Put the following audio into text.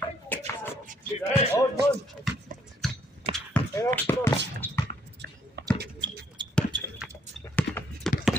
On, on.